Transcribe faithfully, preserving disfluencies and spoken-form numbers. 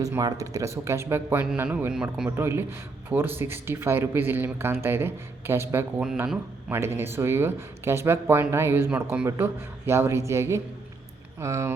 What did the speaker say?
Use ಮಾಡ್ತಿರ್ತೀರ. So cash back point ನಾನು ಏನು ಮಾಡ್ಕೊಂಬಿಟ್ಟು ಇಲ್ಲಿ four sixty five rupees ಇಲ್ಲಿ ನಿಮಗೆ ಕಾಣ್ತಾ ಇದೆ, cash back own ನಾನು ಮಾಡಿದ್ದೀನಿ. ಸೊ ಇವು ಕ್ಯಾಶ್ ಬ್ಯಾಕ್ ಪಾಯಿಂಟ್ನ ಯೂಸ್ ಮಾಡ್ಕೊಂಬಿಟ್ಟು ಯಾವ ರೀತಿಯಾಗಿ.